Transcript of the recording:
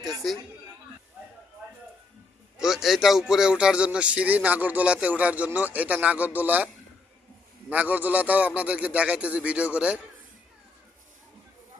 তো এইটা উপরে ওঠার জন্য সিঁড়ি, নাগরদোলাতে ওঠার জন্য। এটা নাগরদোলা, নাগরদোলাটাও আপনাদেরকে দেখাইতেছি ভিডিও করে।